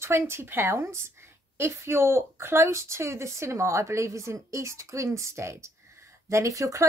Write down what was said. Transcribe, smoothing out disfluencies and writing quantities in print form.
£20. If you're close to the cinema, I believe is in East Grinstead. Then if you're close